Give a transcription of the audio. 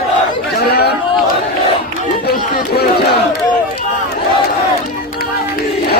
যারা উপস্থিত হয়েছেন।